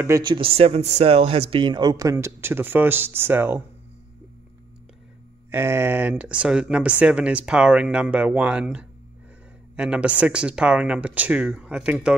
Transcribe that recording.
I bet you the seventh cell has been opened to the first cell. And so number 7 is powering number 1, and number 6 is powering number 2. I think